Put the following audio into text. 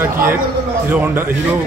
की एक हीरो।